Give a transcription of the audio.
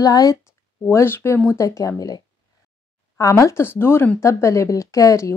طلعت وجبة متكاملة. عملت صدور متبلة بالكاري.